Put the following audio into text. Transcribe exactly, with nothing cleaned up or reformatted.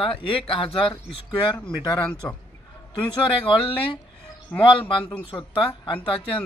एक हजार स्क्वेअर मिटरांचो. थंयसर एक व्हडलें मॉल बांदूंक सोदता आनी ताचें.